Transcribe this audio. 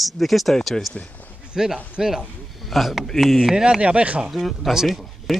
¿De qué está hecho este? Cera, cera. Ah, y... Cera de abeja. ¿Ah, sí?